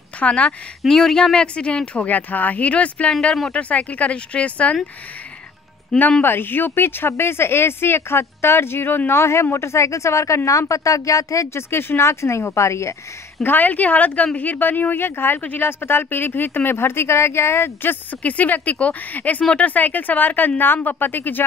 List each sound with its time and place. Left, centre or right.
0.2 s speech: left
0.8 s speech: centre; by 4.7 s left
5.9 s speech: centre
6.2 s speech: left
9.1 s speech: left
11.5 s speech: left
13.4 s speech: left
18.2 s speech: left